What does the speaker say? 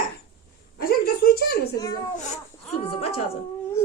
Ayşe Gülce su içer misin kızım? Su kızım, aç ağzını.